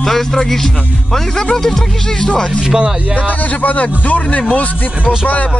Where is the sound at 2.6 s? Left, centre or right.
Centre.